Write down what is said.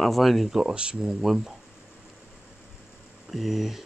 I've only got a small one. Yeah.